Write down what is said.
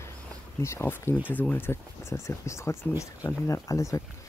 Nicht aufgeben mit der Suche, das wird mich trotzdem nicht daran hindern, alles wird.